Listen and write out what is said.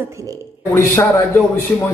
ଥିଲେ। ଓଡ଼ିଶା ରାଜ୍ୟ ଓବିସି।